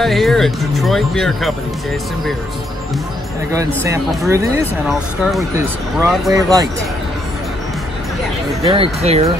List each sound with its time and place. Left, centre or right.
0.0 s speech: centre
3.5 s speech: centre
6.3 s speech: centre
8.6 s speech: centre